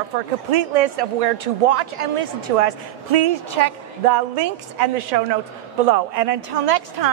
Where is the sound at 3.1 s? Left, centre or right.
Right.